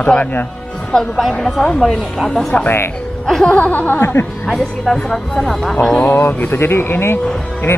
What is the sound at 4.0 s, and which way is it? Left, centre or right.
Speech, left.